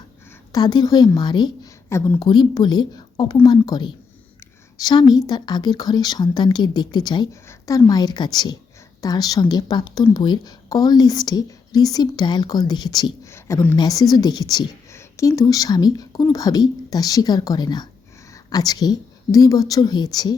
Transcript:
তাদের হয়ে মারে এবং গরিব বলে অপমান করে। স্বামী তার আগের ঘরের সন্তানকে দেখতে চায় তার মায়ের কাছে। তার সঙ্গে প্রাক্তন বউয়ের কল লিস্টে receive dial call দেখেছি এবং মেসেজও দেখেছি, কিন্তু স্বামী কোনোভাবেই তা স্বীকার করে না। আজকে 2 বছর হয়েছে।